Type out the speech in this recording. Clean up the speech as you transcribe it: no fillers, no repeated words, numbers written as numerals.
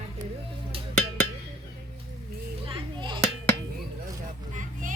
மீன் தான் சாப்பிடுது.